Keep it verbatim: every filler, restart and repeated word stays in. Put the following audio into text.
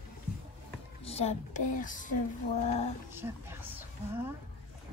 J'aperçois. J'aperçois.